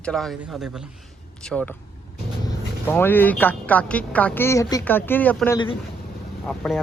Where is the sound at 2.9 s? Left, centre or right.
Centre.